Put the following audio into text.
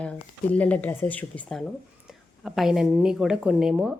పిల్లల డ్రెస్సెస్ చూపిస్తాను. ఆ పైన అన్నీ కూడా కొన్నేమో.